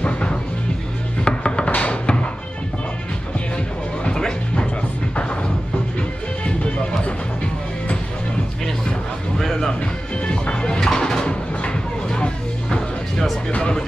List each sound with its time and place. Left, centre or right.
0.0 s music: left
5.9 s music: left
9.4 s music: centre
10.2 s music: left
10.8 s music: centre
11.2 s music: left
13.5 s music: left